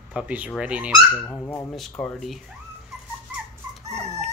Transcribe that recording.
Puppies are ready and able to go home. Oh, Miss Cardi.